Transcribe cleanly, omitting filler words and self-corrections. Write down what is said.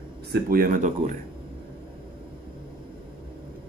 Wsypujemy do góry.